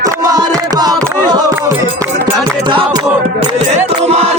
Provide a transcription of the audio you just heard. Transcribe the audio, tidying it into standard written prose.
তোমারে পাবো, আমি কোনখানে যাবো গেলে তোমার।